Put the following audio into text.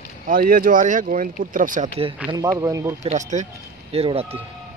और ये जो आ रही है गोविंदपुर तरफ से आती है, धनबाद गोविंदपुर के रास्ते ये रोड आती है।